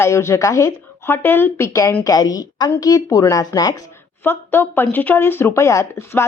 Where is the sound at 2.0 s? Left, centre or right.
Left.